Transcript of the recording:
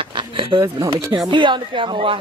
Husband on the camera. He on the camera.